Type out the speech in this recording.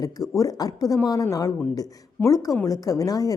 ஒரு அற்புதமான நாள் உண்டு. முழுக்க முழுக்க விநாயகர்.